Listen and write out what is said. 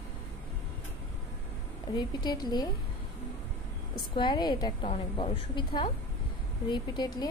Repeatedly স্কোয়ারে এটা একটা অনেক বড় সুবিধা, রিপিটেডলি।